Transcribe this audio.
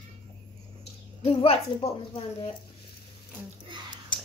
Go right to the bottom as well and do it.